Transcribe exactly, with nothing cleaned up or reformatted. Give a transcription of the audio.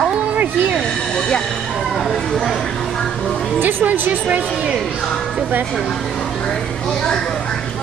All over here. Yeah. This one's just right here. Feel bad for him.